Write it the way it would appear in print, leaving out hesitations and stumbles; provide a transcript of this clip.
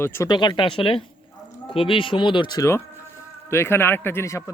ছোটোকালটা আসলে খুবই সুমধুর ছিল। তো এখানে আরেকটা জিনিস আপনাদের।